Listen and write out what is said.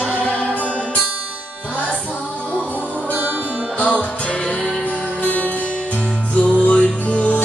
Và sau tóc thề rồi.